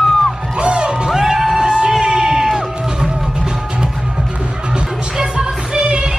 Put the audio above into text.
Хүчтэй сонсъё.